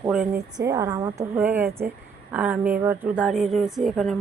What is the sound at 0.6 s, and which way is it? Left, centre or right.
A woman's voice, centre.